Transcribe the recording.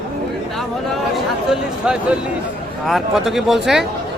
দাম হলো 47, 46। আর কত কি বলছে?